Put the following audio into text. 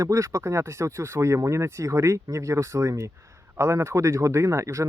Не будеш поклонятися Отцю своєму ні на цій горі, ні в Єрусалимі. Але надходить година, і вже